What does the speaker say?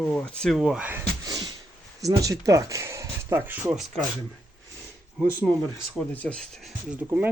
О, цього. Значить так, що скажемо. Госномер сходиться з документом.